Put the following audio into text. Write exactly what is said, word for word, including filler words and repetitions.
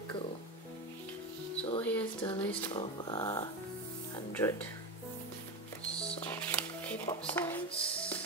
Go. So here's the list of uh, hundred song, K-pop songs.